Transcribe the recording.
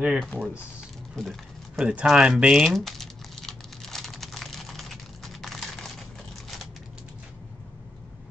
There for the time being.